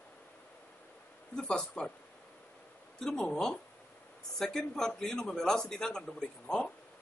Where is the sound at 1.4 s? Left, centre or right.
Centre.